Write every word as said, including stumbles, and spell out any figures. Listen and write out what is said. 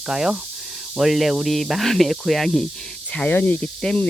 까요? 원래 우리 마음의 고향이 자연이기 때문에.